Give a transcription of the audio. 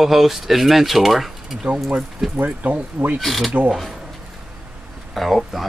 Co-host and mentor. Don't wake the dog. I hope not.